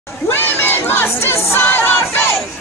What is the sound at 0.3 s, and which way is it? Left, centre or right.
Crowd, left.